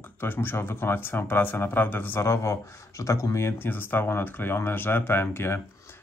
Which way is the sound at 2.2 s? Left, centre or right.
Left.